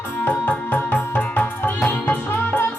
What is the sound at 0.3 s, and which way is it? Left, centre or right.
Music, left.